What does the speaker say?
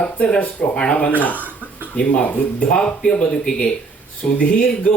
10ರಷ್ಟು ಹಣವನ್ನು ನಿಮ್ಮ ವೃದ್ಧಾಪ್ಯ ಬದುಕಿಗೆ ಸುದೀರ್ಘ.